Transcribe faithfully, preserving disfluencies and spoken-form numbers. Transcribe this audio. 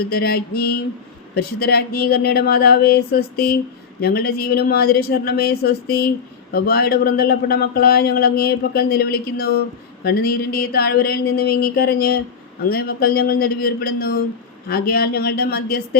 രാജ്ഞി, പരിശുദ്ധ രാജ്ഞി, കരുണയുടെ മാതാവേ സ്വസ്തി. ഞങ്ങളുടെ ജീവനും മാധുര്യ ശരണമേ സ്വസ്തി. ഹവ്വായുടെ പുറന്തള്ളപ്പെട്ട മക്കളായ ഞങ്ങൾ അങ്ങേ പക്കൽ നിലവിളിക്കുന്നു. കണ്ണുനീരിന്റെ ഈ താഴ്വരയിൽ നിന്ന് വിങ്ങിക്കരഞ്ഞ് അങ്ങേ പക്കൽ ഞങ്ങൾ നെടുവീർപ്പിടുന്നു. ആകയാൽ ഞങ്ങളുടെ മധ്യസ്ഥ.